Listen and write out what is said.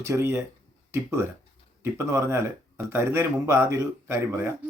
ചെറിയ ടിപ്പ് തരാം. ടിപ്പെന്ന് പറഞ്ഞാൽ അത് തരുന്നതിന് മുമ്പ് ആദ്യം ഒരു കാര്യം പറയാം.